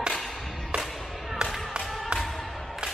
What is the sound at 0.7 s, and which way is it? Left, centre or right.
Music, right.